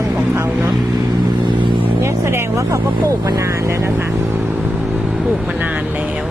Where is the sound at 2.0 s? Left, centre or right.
Right.